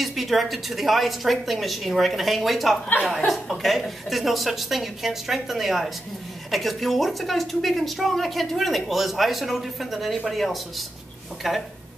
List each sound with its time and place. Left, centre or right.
0.0 s a woman's voice: centre